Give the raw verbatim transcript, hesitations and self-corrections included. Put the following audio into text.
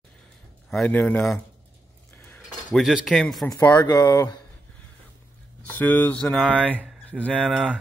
Hi, Nuna. We just came from Fargo. Suze and I, Susanna.